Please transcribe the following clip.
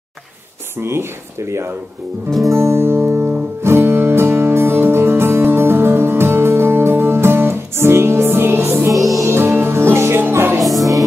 Sníh v Tyliánku. Sníh, sníh, sníh, už je tady sníh.